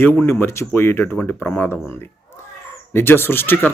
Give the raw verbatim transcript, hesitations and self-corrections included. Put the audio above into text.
దేవుణ్ణి మర్చిపోయేటటువంటి ప్రమాదం ఉంది. నిజ సృష్టికర్త.